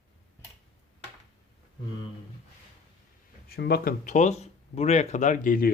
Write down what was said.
Şimdi bakın, toz buraya kadar geliyor.